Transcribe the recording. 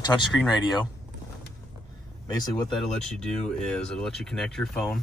Touchscreen radio. Basically what that'll let you do is it'll let you connect your phone.